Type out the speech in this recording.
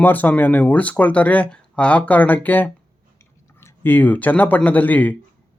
ಕುಮಾರಸ್ವಾಮಿಯನ್ನು ಉಳಿಸ್ಕೊಳ್ತಾರೆ. ಆ ಕಾರಣಕ್ಕೆ ಈ ಚನ್ನಪಟ್ಟಣದಲ್ಲಿ.